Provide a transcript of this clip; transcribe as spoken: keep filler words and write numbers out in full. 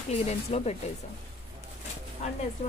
క్లియరెన్స్లో పెట్టేసాం. And next.